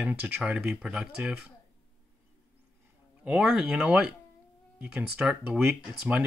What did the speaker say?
To try to be productive. Or, you know what? You can start the week. It's Monday.